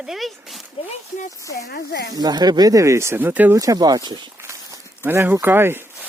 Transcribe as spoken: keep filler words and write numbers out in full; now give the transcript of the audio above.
Дивись, дивись на це, на землю. На гриби дивися, ну ти лучше бачиш. Мене гукай.